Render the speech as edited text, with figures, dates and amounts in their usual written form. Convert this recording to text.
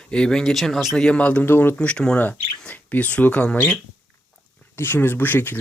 Ben geçen aslında yem aldığımda unutmuştum ona bir suluk almayı. Dişimiz bu şekilde.